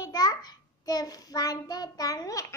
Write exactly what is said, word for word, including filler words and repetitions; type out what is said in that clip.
The, the find the dummy.